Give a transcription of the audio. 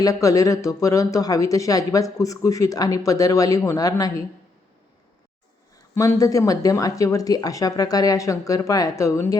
Colour येतो, परंतु हवी तशी अजिबात खुसखुशीत आणि पदरवाली होणार नाही. मंद ते मध्यम आचेवरती अशा प्रकारे या शंकरपाळ्या तळून घ्या.